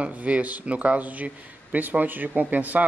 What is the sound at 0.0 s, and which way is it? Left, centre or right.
A man's voice, right.